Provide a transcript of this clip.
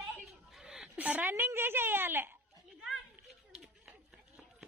Running చేసేయాలి.